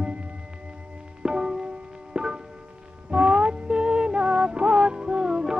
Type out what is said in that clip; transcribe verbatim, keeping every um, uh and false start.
অচেনা পথ।